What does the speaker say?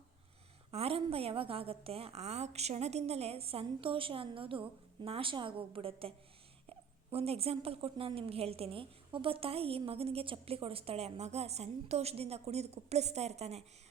ಆರಂಭ ಯಾವಾಗ ಆಗುತ್ತೆ ಆ ಕ್ಷಣದಿಂದಲೇ ಸಂತೋಷ ಅನ್ನೋದು ನಾಶ ಆಗೋಗ್ಬಿಡುತ್ತೆ. ಒಂದು ಎಕ್ಸಾಂಪಲ್ ಕೊಟ್ಟು ನಾನು ನಿಮ್ಗೆ ಹೇಳ್ತೀನಿ. ಒಬ್ಬ ತಾಯಿ ಮಗನಿಗೆ ಚಪ್ಪಲಿ ಕೊಡಿಸ್ತಾಳೆ. ಮಗ ಸಂತೋಷದಿಂದ ಕುಣಿದು ಕುಪ್ಪಳಿಸ್ತಾ ಇರ್ತಾನೆ.